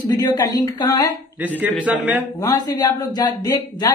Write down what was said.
इस वीडियो का लिंक कहाँ है? डिस्क्रिप्शन में। वहाँ से भी आप लोग जा।